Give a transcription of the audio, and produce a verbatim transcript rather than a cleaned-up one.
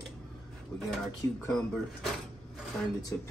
We got our cucumber turned into